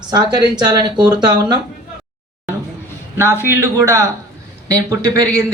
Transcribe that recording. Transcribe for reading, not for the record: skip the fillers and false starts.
సహకరించాలని కోరుతా ఉన్నాం. నా ఫీల్డ్ కూడా నేను పుట్టి పెరిగింది.